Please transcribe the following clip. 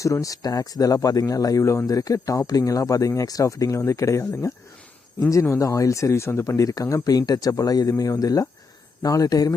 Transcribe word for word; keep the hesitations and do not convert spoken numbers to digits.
Insurance, tax இதெல்லாம் பார்த்தீங்கன்னா லைவில் வந்துருக்கு. டாப்லிங் எல்லாம் பார்த்தீங்கன்னா எக்ஸ்ட்ரா ஃபிட்டிங்கில் வந்து கிடையாதுங்க. இன்ஜின் வந்து ஆயில் சர்வீஸ் வந்து பண்ணியிருக்காங்க. பெயிண்ட் டச்சப்பெல்லாம் எதுவுமே வந்து இல்லை. நாலு டயருமே.